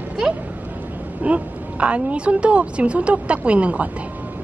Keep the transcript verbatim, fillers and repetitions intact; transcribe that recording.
응? 아니, 손톱, 지금 손톱 닦고 있는 것 같아.